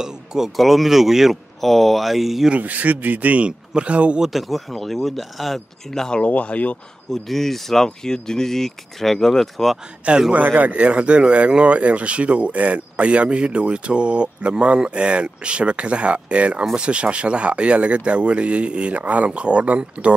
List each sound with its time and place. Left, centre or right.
0.0 s speech: centre
0.6 s speech: centre
2.5 s speech: right
4.2 s speech: centre
6.1 s speech: left
7.1 s speech: centre
10.3 s speech: right